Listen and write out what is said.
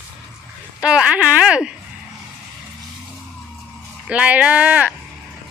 Tao a hả? Lại là.